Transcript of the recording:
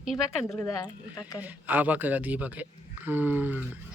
ఈ పక్క అంటారు కదా, ఈ పక్కన. ఆ పక్క కాదు, ఈ పక్కే.